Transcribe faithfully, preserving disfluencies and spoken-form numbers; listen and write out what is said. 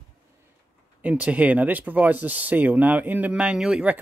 into here. Now this provides the seal. Now in the manual it recommends